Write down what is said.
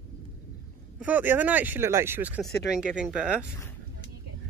I thought the other night she looked like she was considering giving birth.